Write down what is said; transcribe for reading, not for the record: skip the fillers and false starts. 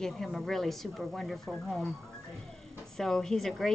Give him a really super wonderful home. So he's a great